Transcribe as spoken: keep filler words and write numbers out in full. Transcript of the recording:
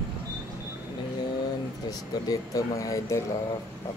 Ayun, presko dito mga idol, oh.